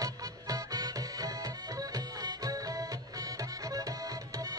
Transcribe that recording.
(no speech)